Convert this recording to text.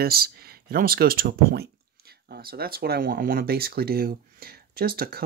This, it almost goes to a point. So that's what I want. I want to basically do just a couple.